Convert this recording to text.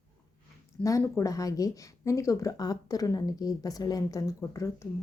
ನಾನು ಕೂಡ ಹಾಗೆ, ನನಗೊಬ್ಬರು ಆಪ್ತರು ನನಗೆ ಈ ಬಸಳೆಯನ್ನು ತಂದು ಕೊಟ್ಟರು. ತುಂಬ.